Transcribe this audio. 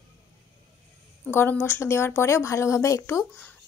গরম মশলা দেওয়ার পরেও ভালোভাবে একটু